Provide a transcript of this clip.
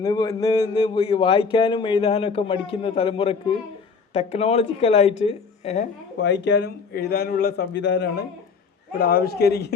ഇന്ന് ഇന്ന് വായിക്കാനും എഴുതാനൊക്കെ മടിക്കുന്ന തലമുറക്ക് ടെക്നോളജിക്കലായിട്ട് വായിക്കാനും എഴുതാനുമുള്ള സംവിധാനമാണ് ഇവിടെ ആവിഷ്കരിക്കുന്നത്.